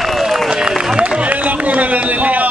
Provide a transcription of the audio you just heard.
Yela kulona leliya.